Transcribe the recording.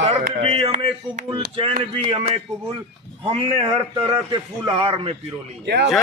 दर्द भी हमें कबूल, चैन भी हमें कबूल, हमने हर तरह के फूल हार में पिरोली।